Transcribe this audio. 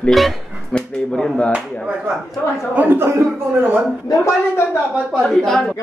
May flavor yun, buddy ah. Sabay, sabay. Ang tanggal ko na naman. Hindi, palitan dapat, palitan.